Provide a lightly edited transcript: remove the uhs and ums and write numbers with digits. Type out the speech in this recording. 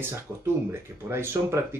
Esas costumbres que por ahí son practicadas.